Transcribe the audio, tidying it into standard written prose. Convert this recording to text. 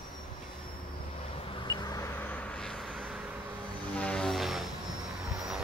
(no speech)